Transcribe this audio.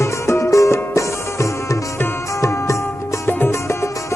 (no speech)